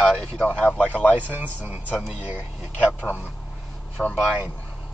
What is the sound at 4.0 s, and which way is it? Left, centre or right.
Speech, centre.